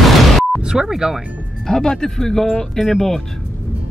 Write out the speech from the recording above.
So where are we going? How about if we go in a boat?